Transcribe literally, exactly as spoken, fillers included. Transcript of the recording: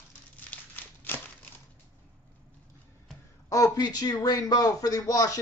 O P C Rainbow for the Washington.